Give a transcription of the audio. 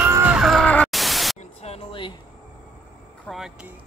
Internally, crikey.